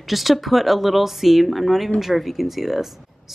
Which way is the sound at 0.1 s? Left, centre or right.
Centre.